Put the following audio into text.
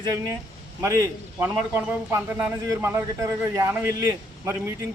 మరి వనమాడి కొండబాబు పంత నానాజీ గారు మండల గిట్టారు యానం వెళ్ళి మరి మీటింగ్.